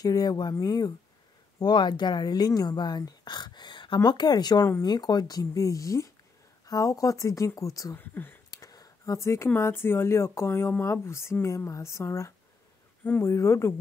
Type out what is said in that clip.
Ṣeré ẹwà mi o, wọ́ àjàrà rẹ̀ léèyàn bá ní. Àmọ́ kẹ̀rì sọ̀rùn mi kọ jìnbé yìí, a ó kọ́ ti jìn kòtò. Àti kí máa ti ọlé ọkọ ọmọ àbùsí mi ẹ máa sanra. Mo mọ̀ ìròdò.